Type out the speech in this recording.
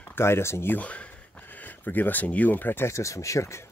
Guide us in you, forgive us in you, and protect us from shirk.